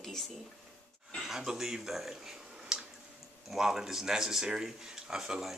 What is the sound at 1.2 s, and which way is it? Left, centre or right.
A man's voice, centre.